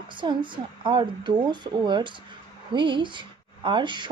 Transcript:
Collocations are those words which are.